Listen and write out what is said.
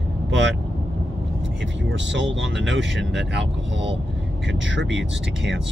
But if you were sold on the notion that alcohol contributes to cancer,